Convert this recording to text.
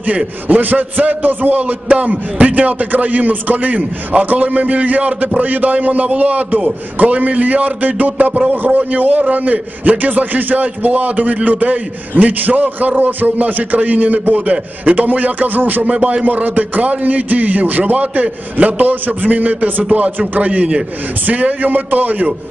Лише це дозволить нам підняти країну з колін. А коли ми мільярди проїдаємо на владу, коли мільярди йдуть на правоохоронні органи, які захищають владу від людей, нічого хорошого в нашій країні не буде. І тому я кажу, що ми маємо радикальні дії вживати для того, щоб змінити ситуацію в країні. З цією метою.